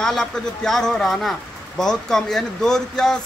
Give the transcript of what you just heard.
माल आपका जो तैयार हो रहा है ना बहुत कम, यानी 2 रुपया।